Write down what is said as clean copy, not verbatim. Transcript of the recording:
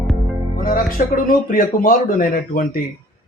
మన రక్షకుడును ప్రియకుమారుడునైనటువంటి